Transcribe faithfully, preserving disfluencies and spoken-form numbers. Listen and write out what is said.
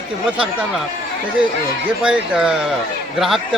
किंमत सांगताना त्याचे जे काही ग्राहक.